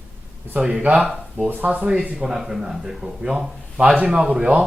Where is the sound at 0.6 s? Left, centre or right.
Centre.